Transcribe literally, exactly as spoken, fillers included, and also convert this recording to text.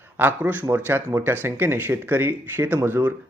आक्रोश मोर्चात मोठ्या संख्येने शेतकरी, शेतमजूर.